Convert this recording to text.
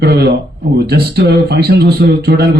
ఇక్కడ just function చూడడానికి.